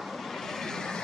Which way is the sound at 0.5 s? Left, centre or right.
Centre.